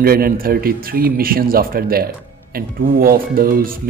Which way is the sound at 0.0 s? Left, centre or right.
Right.